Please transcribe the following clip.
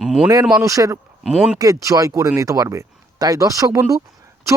মনের মানুষের মনকে জয় করে নিতে পারবে। তাই দর্শক বন্ধু,